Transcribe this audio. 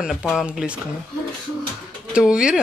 По английскому. Хорошо. Ты уверен?